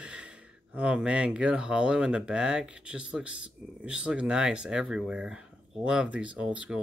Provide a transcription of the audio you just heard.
Oh man, good holo in the back. Just looks nice everywhere. Love these old school.